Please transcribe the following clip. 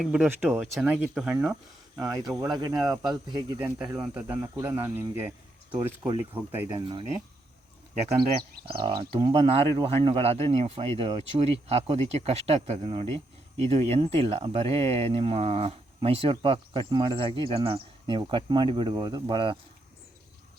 ಬಿಡುವಷ್ಟು ಚೆನ್ನಾಗಿತ್ತು ಹಣ್ಣು. ಇದರ ಒಳಗಿನ ಪಲ್ಪ್ ಹೇಗಿದೆ ಅಂತ ಹೇಳುವಂಥದ್ದನ್ನು ಕೂಡ ನಾನು ನಿಮಗೆ ತೋರಿಸ್ಕೊಳ್ಳಿಕ್ಕೆ ಹೋಗ್ತಾ ಇದ್ದೇನೆ ನೋಡಿ. ಯಾಕಂದರೆ ತುಂಬ ನಾರಿರುವ ಹಣ್ಣುಗಳಾದರೆ ನೀವು ಇದು ಚೂರಿ ಹಾಕೋದಕ್ಕೆ ಕಷ್ಟ ಆಗ್ತದೆ ನೋಡಿ. ಇದು ಎಂತಿಲ್ಲ, ಬರೇ ನಿಮ್ಮ ಮೈಸೂರು ಪಾಕ್ ಕಟ್ ಮಾಡಿದಾಗೆ ಇದನ್ನು ನೀವು ಕಟ್ ಮಾಡಿ ಬಿಡ್ಬೋದು. ಭಾಳ.